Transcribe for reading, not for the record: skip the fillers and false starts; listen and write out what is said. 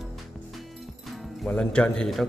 Và lên trên thì nó.